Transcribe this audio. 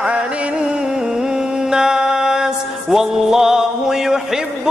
عن الناس والله يحب.